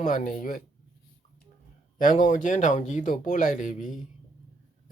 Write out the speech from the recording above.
မှနေ၍ ရန်ကုန်အကျဉ်းထောင်ကြီးသို့ ပို့လိုက်လေပြီ။